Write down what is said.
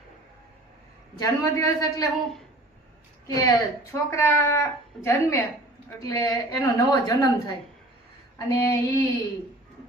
જન્મદિવસ એટલે હું કે છોકરા જન્મે એટલે એનો નવો જન્મ થાય અને એ.